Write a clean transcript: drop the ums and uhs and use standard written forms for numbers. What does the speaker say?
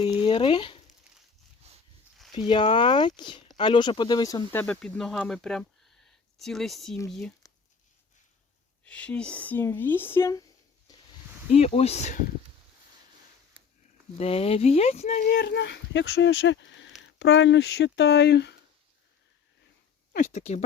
Чотири. П'ять. Альоша, подивись, он тебе під ногами прям цілі сім'ї. Шість, сім, вісім. І ось дев'ять, мабуть, якщо я ще правильно считаю. Ось такі.